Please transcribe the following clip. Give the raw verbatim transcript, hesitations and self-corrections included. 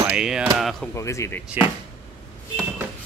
Máy không có cái gì để chê.